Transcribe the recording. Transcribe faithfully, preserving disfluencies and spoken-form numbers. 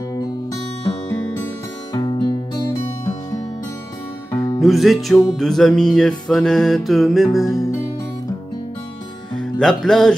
Nous étions deux amis et Fanette m'aimait. La plage.